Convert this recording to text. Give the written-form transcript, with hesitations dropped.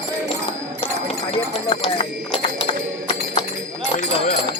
बैल जाऊया.